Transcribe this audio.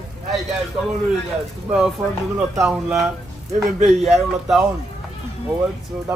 Hey guys, kòman nou ye guys? Tout bagay anfòm, nou nan lòt town la. Men menm peyi a, yon lòt town. Ou konprann? So, n ap.